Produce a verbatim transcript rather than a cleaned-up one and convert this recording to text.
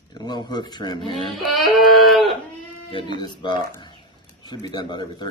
Do a little hoof trim here. Gotta do this about, should be done about every thirty.